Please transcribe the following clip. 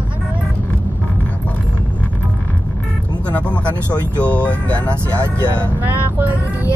Nggak apa-apa. Kamu kenapa makannya soyjoy, nggak nasi aja? Karena aku lagi diet.